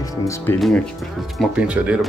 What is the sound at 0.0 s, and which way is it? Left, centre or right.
Speech, centre.